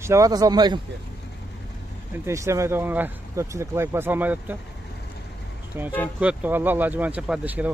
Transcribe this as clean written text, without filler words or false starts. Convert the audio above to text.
Ishlayapti, assalomu alaykum. Endi ishlamay turganga ko'pchilik layk bosa olmay turibdi. Shuning uchun ko'rib turganlar iloji boricha поддержка.